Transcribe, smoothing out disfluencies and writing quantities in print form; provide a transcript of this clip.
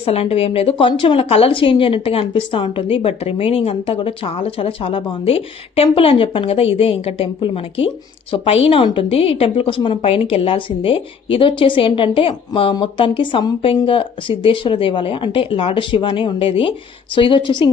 అలాంటివి ఏం లేదు. కొంచెం అలా కలర్ చేంజ్ అయినట్టుగా అనిపిస్తూ ఉంటుంది. బట్ రిమైనింగ్ అంతా కూడా చాలా చాలా చాలా బాగుంది. టెంపుల్ అని చెప్పాను కదా, ఇదే ఇంకా టెంపుల్ మనకి. సో పైన ఉంటుంది. ఈ టెంపుల్ కోసం మనం పైనకి వెళ్ళాల్సిందే. ఇది వచ్చేసి ఏంటంటే మొత్తానికి సంపెంగ సిద్ధేశ్వర దేవాలయం, అంటే లార్డ్ శివానే ఉండేది. సో ఇది వచ్చేసి.